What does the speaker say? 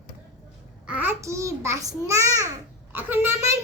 কি বাসনা, এখন আমার।